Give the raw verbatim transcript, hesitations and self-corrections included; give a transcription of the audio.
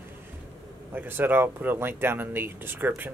Like I said, I'll put a link down in the description.